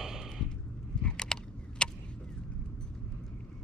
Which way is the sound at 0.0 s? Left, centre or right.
Centre.